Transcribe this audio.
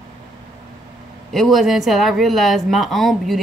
It wasn't until I realized my own beauty.